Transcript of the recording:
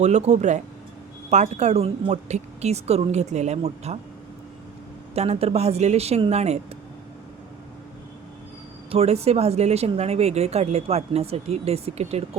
ओलं खोबरं आहे, पाट काढून मोठे किस करून घेतलेला आहे मोठा. त्यानंतर भाजलेले शेंगदाणे आहेत, थोडेसे भाजलेले शेंगदाणे वेगळे काढलेत वाटण्यासाठी, डेसिकेटेड.